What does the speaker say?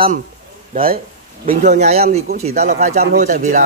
Đấy, bình thường nhà em thì cũng chỉ ra lộc 200 thôi, tại vì là.